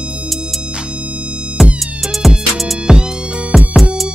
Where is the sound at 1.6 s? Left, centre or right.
Centre.